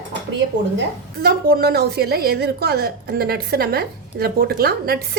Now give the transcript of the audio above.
அப்படியே போடுங்க. இதுதான் போடணும்னு அவசியம் இல்லை. எது இருக்கோ அதை அந்த நட்ஸை நம்ம இதில் போட்டுக்கலாம். நட்ஸ்.